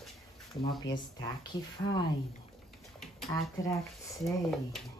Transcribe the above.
Mop jest taki fajny, atrakcyjny.